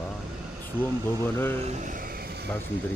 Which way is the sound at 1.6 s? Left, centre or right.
Right.